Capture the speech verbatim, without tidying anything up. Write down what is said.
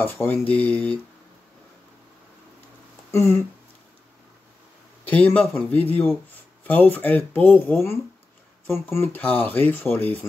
Freunde. Thema von Video VfL Bochum von Kommentare vorlesen.